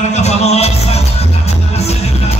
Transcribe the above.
Famosa.